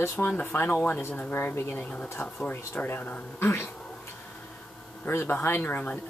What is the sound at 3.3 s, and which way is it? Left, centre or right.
Speech, left.